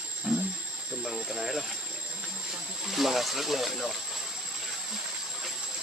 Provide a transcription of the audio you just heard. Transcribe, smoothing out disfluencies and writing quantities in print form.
កំងតណៃឡកំងស្លឹកនៅណោះ។